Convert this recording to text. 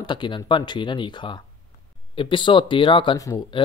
Takin an pan thin a nih kha. Episode tira kan hmuh.